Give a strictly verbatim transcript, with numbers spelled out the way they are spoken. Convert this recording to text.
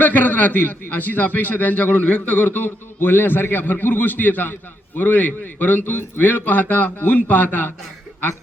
करत राहतील अशीच अपेक्षा त्यांच्याकडून व्यक्त करतो. बोलण्यासारख्या भरपूर गोष्टी येतात, बरोबर आहे, परंतु वेळ पाहता, ऊन पाहता.